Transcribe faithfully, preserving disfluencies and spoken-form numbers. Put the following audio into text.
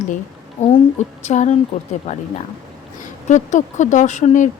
ওং উচ্চারণ করতে পারি না। প্রত্যক্ষ দর্শনের।